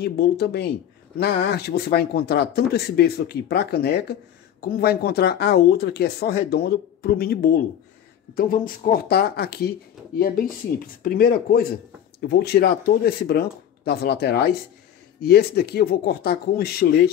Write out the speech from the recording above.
Bolo também. Na arte você vai encontrar tanto esse berço aqui para caneca, como vai encontrar a outra que é só redondo para o mini bolo. Então vamos cortar aqui e é bem simples. Primeira coisa, eu vou tirar todo esse branco das laterais e esse daqui eu vou cortar com um estilete.